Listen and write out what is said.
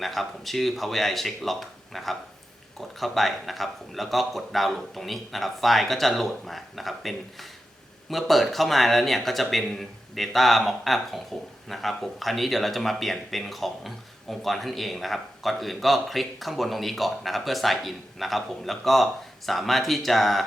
นะครับผมชื่อ Power BI Check Log นะครับ กดเข้าไปนะครับผมแล้วก็กดดาวน์โหลดตรงนี้นะครับ ไฟล์ก็จะโหลดมานะครับเป็น เมื่อเปิดเข้ามาแล้วเนี่ยก็จะเป็น Data Mockup ของผมนะครับผมคราวนี้เดี๋ยวเราจะมาเปลี่ยนเป็นขององค์กรท่านเองนะครับ ก่อนอื่นก็คลิกข้างบนตรงนี้ก่อนนะครับ เพื่อ sign in นะครับผมแล้วก็สามารถที่จะ